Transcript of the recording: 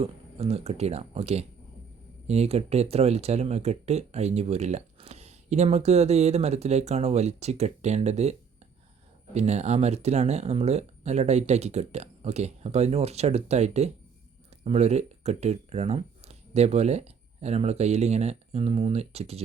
ഒന്ന് കെട്ടിയിടാം. ഓക്കെ, ഇനി കെട്ട് എത്ര വലിച്ചാലും ആ കെട്ട് അഴിഞ്ഞു പോരില്ല. ഇനി നമുക്ക് അത് ഏത് മരത്തിലേക്കാണോ വലിച്ച് കെട്ടേണ്ടത്, പിന്നെ ആ മരത്തിലാണ് നമ്മൾ നല്ല ടൈറ്റാക്കി കെട്ടുക. ഓക്കെ, അപ്പോൾ അതിന് കുറച്ചടുത്തായിട്ട് നമ്മളൊരു കെട്ട് ഇടണം. ഇതേപോലെ നമ്മൾ കയ്യിലിങ്ങനെ ഒന്ന് 3 ചുറ്റി.